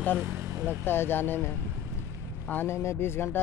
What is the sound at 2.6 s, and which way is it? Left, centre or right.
Speech, left.